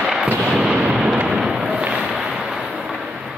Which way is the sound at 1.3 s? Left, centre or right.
Centre.